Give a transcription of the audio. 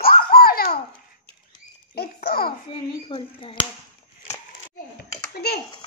खोलो इसको। ऐसे नहीं खुलता है। दे।